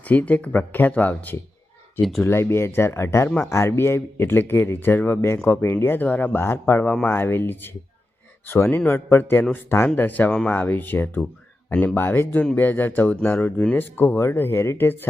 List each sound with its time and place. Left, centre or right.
0.0 s speech: left
2.0 s speech: centre
2.2 s speech: left
11.9 s speech: left